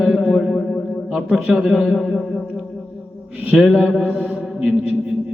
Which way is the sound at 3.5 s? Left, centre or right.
Centre.